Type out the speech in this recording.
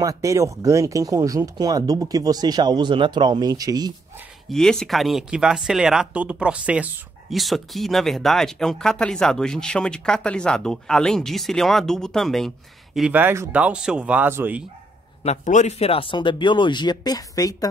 Matéria orgânica em conjunto com o adubo que você já usa naturalmente aí. E esse carinha aqui vai acelerar todo o processo. Isso aqui, na verdade, é um catalisador, a gente chama de catalisador. Além disso, ele é um adubo também. Ele vai ajudar o seu vaso aí na proliferação da biologia perfeita.